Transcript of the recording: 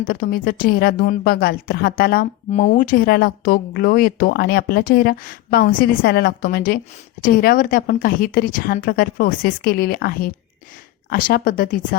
तर तुम्ही जर चेहरा धुवून बघाल तर हाताला मऊ चेहरा लागतो, ग्लो येतो आणि आपला चेहरा बाउन्सी दिसायला लागतो. म्हणजे चेहऱ्यावरती आपण काहीतरी छान प्रकारे प्रोसेस केलेली आहे अशा पद्धतीचा.